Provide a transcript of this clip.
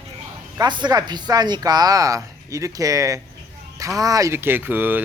가스가 비싸니까 이렇게 다 이렇게 그.